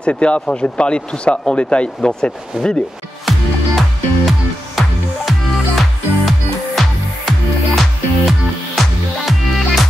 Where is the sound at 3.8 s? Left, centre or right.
Centre.